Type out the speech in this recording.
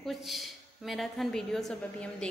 कुछ marathon video सब अभी हम देख।